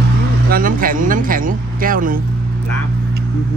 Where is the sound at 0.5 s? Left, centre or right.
Right.